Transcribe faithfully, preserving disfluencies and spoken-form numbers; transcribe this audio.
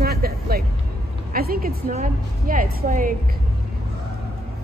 Not that, like, I think it's not, yeah, it's like.